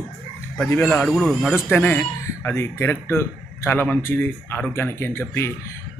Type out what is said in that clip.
10,000 అడుగులు నడుస్తేనే అది కరెక్ట్, చాలా మంచిది ఆరోగ్యానికి అని చెప్పి.